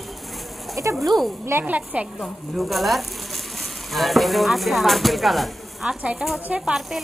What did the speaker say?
এটা blue black লাগছে একদম। ব্লু কালার, আর এটা হচ্ছে পার্পল কালার। আচ্ছা, এটা হচ্ছে পার্পল।